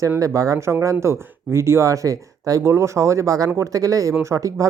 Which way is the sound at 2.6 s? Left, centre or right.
Right.